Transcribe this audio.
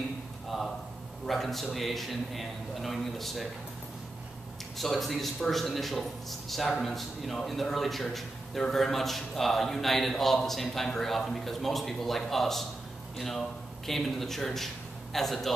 Reconciliation and anointing of the sick. So it's these first initial sacraments, in the early church, they were very much united all at the same time very often, because most people like us, came into the church as adults.